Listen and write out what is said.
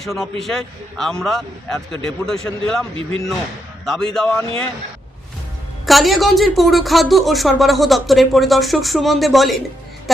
অফিসে আমরা আজকে ডেপুটেশন দিলাম বিভিন্ন দাবি দাওয়া নিয়ে। কালিয়াগঞ্জের পৌর খাদ্য ও সরবরাহ দপ্তরের পরিদর্শক সুমন দে বলেন,